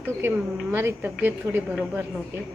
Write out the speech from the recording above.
હતું કે મારી તબિયત થોડી બરોબર નહોતી.